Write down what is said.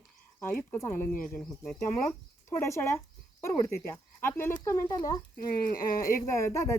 इतकं चांगलं नियोजन होत नाही. त्यामुळं थोड्या शेळ्या परवडते त्या. आपल्याला एक कमेंट आल्या, एक दादा.